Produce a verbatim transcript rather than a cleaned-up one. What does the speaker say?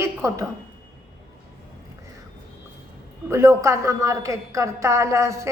होतं. लोकांना मार्केट करता आलं असेल.